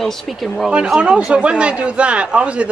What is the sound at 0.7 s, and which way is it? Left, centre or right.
Speech, centre.